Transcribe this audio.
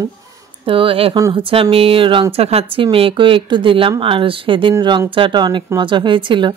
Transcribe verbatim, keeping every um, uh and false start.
তো এখন হচ্ছে আমি রং চা খাচ্ছি, মেয়েকেও একটু দিলাম। আর সেদিন রং চাটা অনেক মজা হয়েছিল।